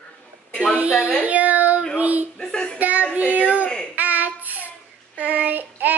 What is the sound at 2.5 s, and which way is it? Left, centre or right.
Speech, centre.